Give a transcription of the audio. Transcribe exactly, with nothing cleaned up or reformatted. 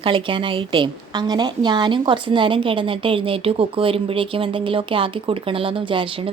കളിക്കാനായിട്ടേ. അങ്ങനെ ഞാനും കുറച്ച് നേരം കിടന്നിട്ട് എഴുന്നേറ്റു. കുക്ക് വരുമ്പോഴേക്കും എന്തെങ്കിലുമൊക്കെ ആക്കി കൊടുക്കണമല്ലോ എന്ന് വിചാരിച്ചിട്ടുണ്ട്.